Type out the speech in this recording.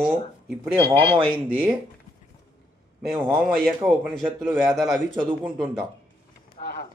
ఇప్పుడే హోమం అయింది. మేము హోమం అయ్యాక ఉపనిషత్తులు వేదాలు అవి చదువుకుంటుంటాం.